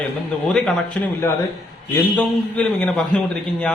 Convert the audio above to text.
എന്നും ഒരു കണക്ഷനും ഇല്ലാതെ എന്തെങ്കിലും ഇങ്ങനെ പറഞ്ഞുകൊണ്ടിരിക്കും.